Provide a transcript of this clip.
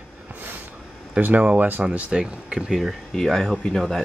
There's no OS on this thing, computer. I hope you know that.